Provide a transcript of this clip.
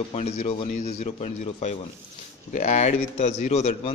0.01 is 0.051. Okay, add with the 0, that one.